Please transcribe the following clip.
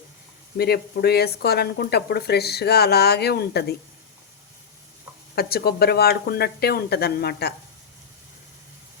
మీరు ఎప్పుడు వేసుకోవాలనుకుంటే అప్పుడు ఫ్రెష్గా అలాగే ఉంటుంది, పచ్చి కొబ్బరి వాడుకున్నట్టే ఉంటుంది అన్నమాట.